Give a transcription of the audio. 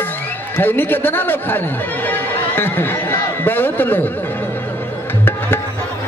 खैनी कितना लोग खा लें? बहुत लोग।